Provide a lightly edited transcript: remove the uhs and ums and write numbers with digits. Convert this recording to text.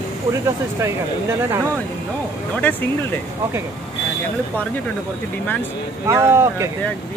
ഒരു ദിവസം സ്ട്രൈക്കാണ് ഇന്നലെ. No, not a single day. Okay. ഞങ്ങൾ പറഞ്ഞിട്ടുണ്ട് കുറച്ച് ഡിമാൻഡ്സ്.